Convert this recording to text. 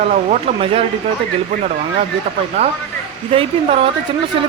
ఓట్ల మెజారిటీతో అయితే గెలుపొందాడు వంగా గీత పైన. ఇది అయిపోయిన తర్వాత చిన్న.